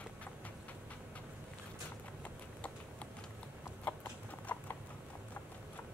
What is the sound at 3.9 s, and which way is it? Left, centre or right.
Clip-clop, centre.